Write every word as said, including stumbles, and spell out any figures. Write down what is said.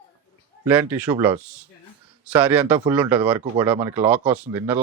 Plain tissue blouse. Sari అంతా full ఉంటుంది. Work కూడా మనకి లాక్ వస్తుంది, ఇన్నర్.